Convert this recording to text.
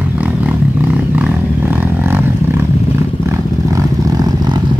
(no speech)